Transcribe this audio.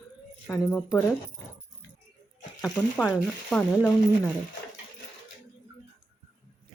आणि मग परत आपण पानं लावून घेणार आहे.